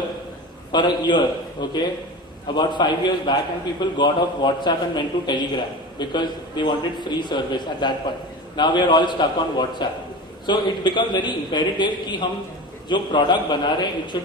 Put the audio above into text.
For a year, okay, about 5 years back, and people got off WhatsApp and went to Telegram because they wanted free service at that point. Now we are all stuck on WhatsApp. So it becomes very imperative कि हम जो product बना रहे हैं, it should